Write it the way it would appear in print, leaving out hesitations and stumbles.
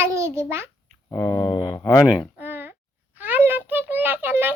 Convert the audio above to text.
আনি দিবা। অ, হয় নি? অ, হাঁহ নাথাকিলে কেনেকে?